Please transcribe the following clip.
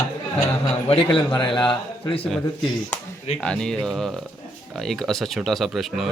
वडे कलन भरायला थोडीशी मदत केली. आणि एक असा छोटासा प्रश्न.